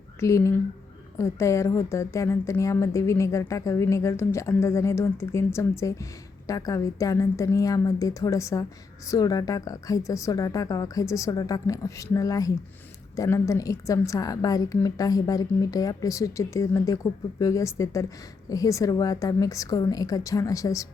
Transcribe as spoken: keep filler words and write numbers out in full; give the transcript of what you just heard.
Cleaning तयार होतं. त्यानंतर यामध्ये विनेगर टाका. विनेगर तुमच्या अंदाजाने दोन ते तीन चमचे टाकावे. त्यानंतर यामध्ये थोडासा सोडा टाका, खायचा सोडा टाकावा. खायचा सोडा टाकणे ऑप्शनल आहे. त्यानंतर एक चमचा बारीक मीठ आहे. बारीक मीठ हे आपल्या स्वच्छतेमध्ये खूप उपयोगी असते. तर हे सर्व आता मिक्स करून एका छान अशा.